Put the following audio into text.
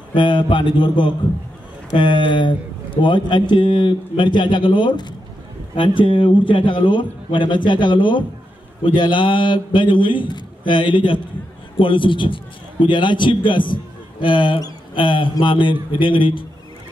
Paan Juɔ̈r Gɔ̈k. Wɔ, an cï mɛr cä cak loor, an cï wur cä cak loor, wɛ̈t amɛth cä cak loor, ku jɔl a bɛ̈ny ë wëi, Elijah Kuɔl Thuc, ku jɔl a chief guest, Mamer Deŋ Rit.